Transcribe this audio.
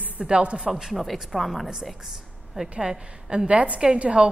the delta function of x prime minus x. Okay, and that's going to help.